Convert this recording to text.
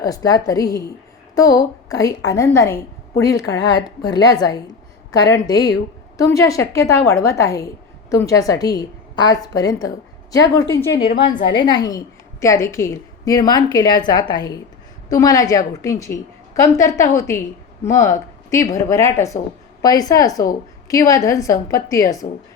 असला तरीही तो काही आनंदाने पुढील काळात भरल्या जाईल, कारण देव तुमच्या शक्यता वाढवत आहे. तुमच्यासाठी आजपर्यंत ज्या गोष्टींचे निर्माण झाले नाही त्या देखील निर्माण केल्या जात आहेत. तुम्हाला ज्या गोष्टींची कमतरता होती, मग ती भरभराट असो, पैसा असो किंवा धनसंपत्ती असो.